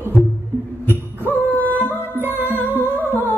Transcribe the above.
ขอเจ้า